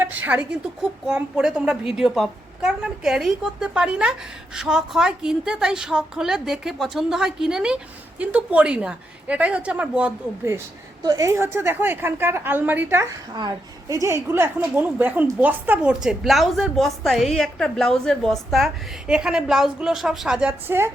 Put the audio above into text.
শাড়ি কিন্তু খুব কম পরে তোমরা ভিডিও পাও, কারণ আমি ক্যারিই করতে পারি না। শখ হয় কিনতে, তাই শখ হলে দেখে পছন্দ হয় কিনে নিই, কিন্তু পরি না। এটাই হচ্ছে আমার বদ অভ্যেস। তো এই হচ্ছে দেখো এখানকার আলমারিটা। আর এই যে এইগুলো এখনো বনু এখন বস্তা ভরছে, ব্লাউজের বস্তা, এই একটা ব্লাউজের বস্তা, এখানে ব্লাউজগুলো সব সাজাচ্ছে।